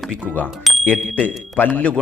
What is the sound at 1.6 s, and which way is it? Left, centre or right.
Speech, left.